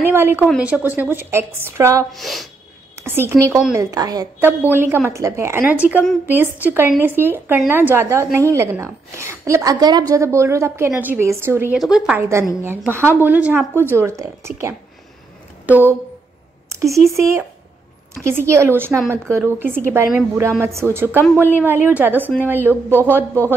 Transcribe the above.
वाले को हमेशा कुछ ना कुछ एक्स्ट्रा सीखने को मिलता है। तब बोलने का मतलब है एनर्जी कम वेस्ट करने से करना, ज़्यादा नहीं लगना। मतलब अगर आप ज़्यादा बोल रहे हो तो आपकी एनर्जी वेस्ट हो रही है, तो कोई फ़ायदा नहीं है। वहाँ बोलो जहाँ आपको ज़रूरत है, ठीक है। तो किसी की आलोचना मत करो, किसी के बारे में बुरा मत सोचो। कम बोलने वाले और ज़्यादा सुनने वाले लोग बहुत बहुत।